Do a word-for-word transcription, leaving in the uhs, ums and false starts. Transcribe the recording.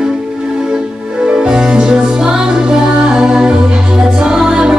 Just one goodbye, that's all I ever.